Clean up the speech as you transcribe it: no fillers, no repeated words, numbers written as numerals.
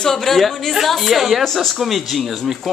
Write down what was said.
Sobre harmonização. E essas comidinhas, me